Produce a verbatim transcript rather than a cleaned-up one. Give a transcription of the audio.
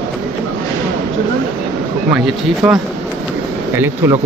Guck mal hier tiefer. Elektrolok.